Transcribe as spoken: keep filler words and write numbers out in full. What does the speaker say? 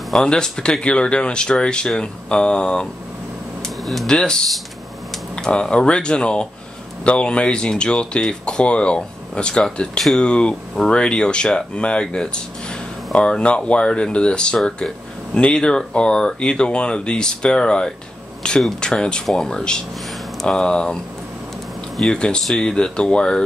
On this particular demonstration, um, this uh, original Double Amazing Joule Thief coil that's got the two Radio Shack magnets are not wired into this circuit. Neither are either one of these ferrite tube transformers. Um, you can see that the wires